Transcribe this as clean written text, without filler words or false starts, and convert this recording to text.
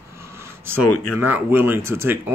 So you're not willing to take